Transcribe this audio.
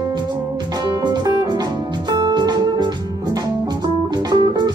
(no speech)